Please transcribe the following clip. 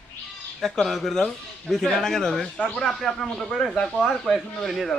এক কর্নার করে দাও, বেশি কাটা যাবে। তারপরে আপনি আপনার মতো করে যা করার কয়ে সুন্দর করে নিয়ে যাবেন।